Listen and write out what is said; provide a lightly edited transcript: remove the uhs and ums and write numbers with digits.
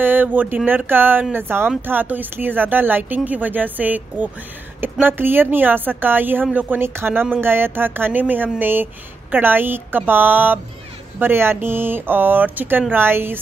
वो डिनर का निज़ाम था तो इसलिए ज़्यादा लाइटिंग की वजह से को इतना क्लियर नहीं आ सका। ये हम लोगों ने खाना मंगाया था। खाने में हमने कढ़ाई, कबाब, बिरयानी और चिकन राइस।